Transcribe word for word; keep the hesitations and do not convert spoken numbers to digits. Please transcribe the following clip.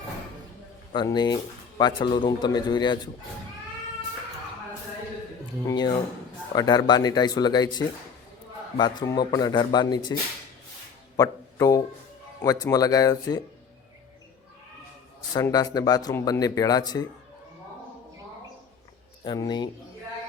અને પાછળનો રૂમ તમે જોઈ રહ્યા છો. અહીંયા અઢાર બારની ટાઈસો લગાવી છે. બાથરૂમમાં પણ અઢાર બારની છે. પટ્ટો વચમાં લગાવ્યો છે. સંડાસ ને બાથરૂમ બંને ભેળા છે. અને.